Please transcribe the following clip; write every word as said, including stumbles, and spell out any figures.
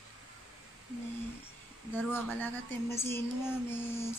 මේ දරුවා බලාගත්ත එම්බසි ඉන්නවා මේ.